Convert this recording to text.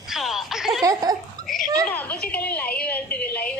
ହଁ, ମୁଁ ଭାବୁଛି କାଲି ଲାଇଭ୍ ଆସିବି, ଲାଇଭ୍।